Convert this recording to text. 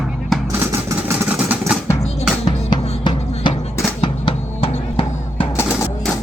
ที่กำลังเดินผ่านท่านประธานนะคะก็เป็นน้องๆนะคะ